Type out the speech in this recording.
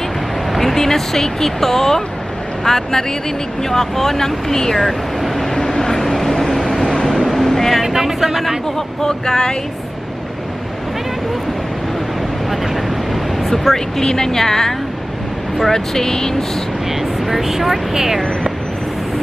Hindi na shaky to. At naririnig nyo ako ng clear. Ayan, kamusta man ang buhok ko, guys? Okay naman buhok mo. O, diba? Super ikli na niya. For a change. Yes, we're short hair.